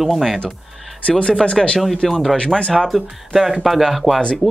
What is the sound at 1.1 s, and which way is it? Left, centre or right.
Speech, left.